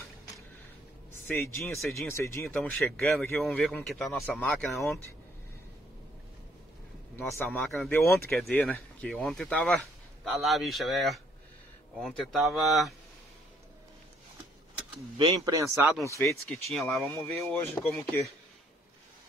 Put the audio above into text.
Cedinho, cedinho, cedinho, estamos chegando aqui, vamos ver como que tá a nossa máquina ontem. Nossa máquina de ontem, quer dizer, né? Que ontem tava... Tá lá, bicha, velho. Ontem tava bem prensado uns feitos que tinha lá. Vamos ver hoje como que...